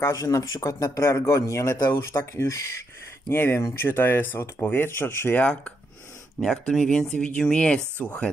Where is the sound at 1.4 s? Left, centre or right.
Left.